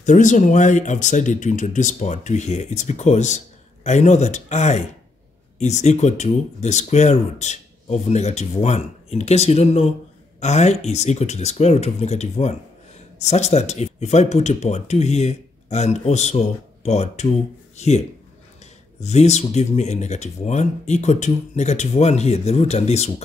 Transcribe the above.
The reason why I've decided to introduce power 2 here, it's because I know that I is equal to the square root of negative 1. In case you don't know, I is equal to the square root of negative 1, such that if I put a power 2 here and also power 2 here, this will give me a negative 1 equal to negative 1 here, the root, and this will